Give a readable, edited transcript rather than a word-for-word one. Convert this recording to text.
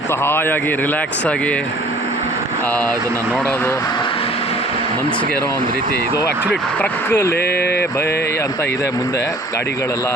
ಹಾಯಾಗಿ ರಿಲ್ಯಾಕ್ಸ್ ಆಗಿ ಇದನ್ನು ನೋಡೋದು ಮನಸ್ಸಿಗೆ ಏನೋ ಒಂದು ರೀತಿ. ಇದು ಆ್ಯಕ್ಚುಲಿ ಟ್ರಕ್ ಲೇ ಬೈ ಅಂತ ಇದೆ ಮುಂದೆ ಗಾಡಿಗಳೆಲ್ಲ.